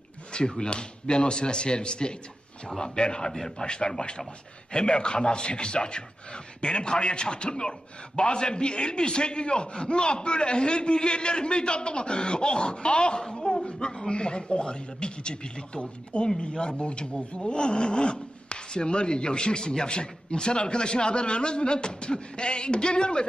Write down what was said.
Tüh ulan, ben o sıra servisteydim. Ulan ben haber başlar başlamaz hemen Kanal 8'i açıyorum. Benim karıya çaktırmıyorum. Bazen bir elbise giyiyor. Ne yap böyle her bir yerleri meydanda. Oh ah! Ulan o karıyla bir gece birlikte olayım. 10 milyar borcum oldu. Oh! Sen var ya yavşaksın yavşak. İnsan arkadaşına haber vermez mi lan? Geliyorum efendim.